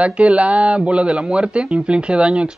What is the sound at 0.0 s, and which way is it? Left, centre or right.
Speech, right.